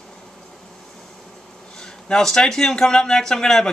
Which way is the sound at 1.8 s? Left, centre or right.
Centre.